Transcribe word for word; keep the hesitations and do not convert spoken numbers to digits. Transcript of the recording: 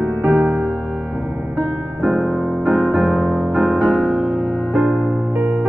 (no speech)